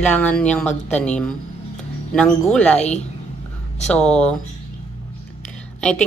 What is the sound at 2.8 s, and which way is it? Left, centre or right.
Speech, left.